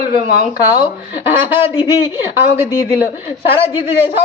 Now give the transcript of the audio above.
বলবে মাম খাও। দিদি আমাকে দিয়ে দিল, সারা জিতে যায়। সব।